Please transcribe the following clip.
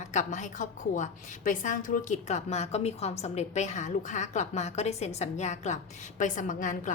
กลับมาให้ครอบครัว ไปสร้างธุรกิจกลับมาก็มีความสำเร็จไปหาลูกค้ากลับมาก็ได้เซ็นสัญญากลับ ไปสมัครงานกลับ